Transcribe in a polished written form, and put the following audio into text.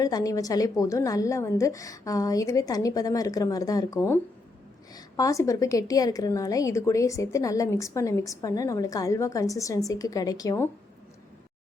தண்ணி வச்சாலே போதும். நல்லா வந்து இதுவே தண்ணி பதமாக இருக்கிற மாதிரி தான் இருக்கும். பாசிப்பருப்பு கெட்டியாக இருக்கிறனால இது கூடயே சேர்த்து நல்லா மிக்ஸ் பண்ண மிக்ஸ் பண்ண நம்மளுக்கு அல்வா கன்சிஸ்டன்சிக்கு கிடைக்கும்.